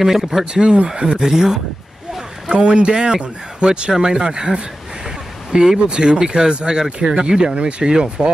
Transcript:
Make a part two of the video going down, which I might not have be able to because I got to carry you down to make sure you don't fall.